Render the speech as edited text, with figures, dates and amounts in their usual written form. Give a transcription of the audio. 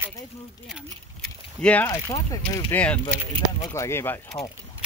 Well, they've moved in. Yeah, I thought they moved in, but it doesn't look like anybody's home.